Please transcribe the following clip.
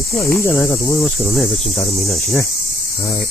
こはいいんじゃないかと思いますけどね。別に誰もいないしね。はい。